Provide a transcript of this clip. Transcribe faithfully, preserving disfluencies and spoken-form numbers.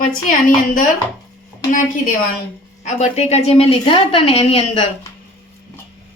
પછી આની અંદર નાખી દેવાનું, આ બટેકા જે મેં લીધા હતા ને એની અંદર.